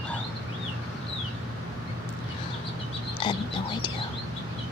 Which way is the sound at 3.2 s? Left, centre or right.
Centre.